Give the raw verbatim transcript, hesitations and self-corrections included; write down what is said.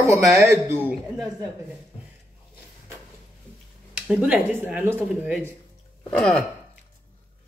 For my head though. No, stop it. E be like this now, I no stop it already. Ah.